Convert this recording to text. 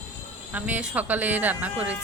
আমি সকালে রান্না করেছি।